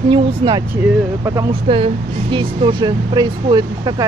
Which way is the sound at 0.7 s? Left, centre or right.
Centre.